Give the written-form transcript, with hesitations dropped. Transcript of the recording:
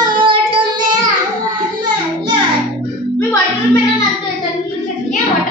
मी watermelon आणतोय तुझ्यासाठी.